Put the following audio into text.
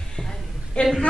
And